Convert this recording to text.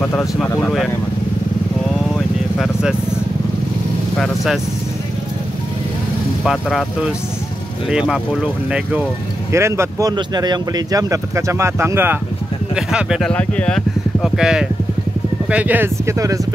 450 ya. Oh, ini Versys 450 nego. Kirain buat bonus nih, ada yang beli jam dapat kacamata, enggak? Enggak, beda lagi ya. Oke. Oke guys, kita udah.